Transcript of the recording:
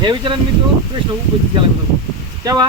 या विचाराने मी तो प्रश्न उपस्थित केला मित्रांनो. तेव्हा.